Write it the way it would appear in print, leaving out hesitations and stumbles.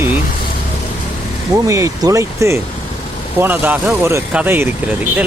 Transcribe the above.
பூமியை துளைத்து போனதாக ஒரு கதை இருக்கிறது.